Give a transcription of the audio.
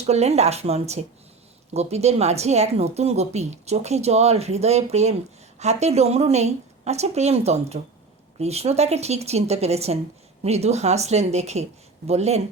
করলেন রাসমঞ্চে। গোপীদের মাঝে এক নতুন গোপী, চোখে জল, হৃদয়ে প্রেম, হাতে ডমরু নেই, আছে প্রেমতন্ত্র। কৃষ্ণ তাকে ঠিক চিনতে পেরেছেন, মৃদু হাসলেন দেখে, বললেন,